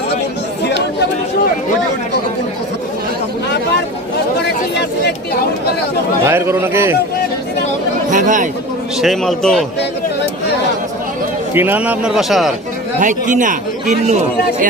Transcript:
ভাইয়ের গরু নাকি? হ্যাঁ ভাই। সেই মাল তো কিনা না আপনার বাসার? ভাই কিনা, কিন্নু।